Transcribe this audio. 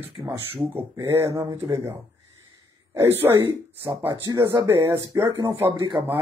Que machuca o pé, não é muito legal. É isso aí, sapatilhas ABS, pior que não fabrica mais.